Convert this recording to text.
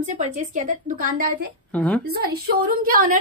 से परचेज किया था, दुकानदार थे, सॉरी शोरूम के ऑनर।